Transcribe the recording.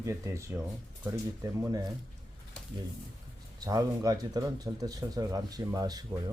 되죠. 그렇기 때문에 작은 가지들은 절대 철사를 감지 마시고요.